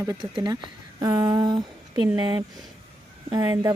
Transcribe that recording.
പിത്തത്തിന്. പിന്നെ എന്താ.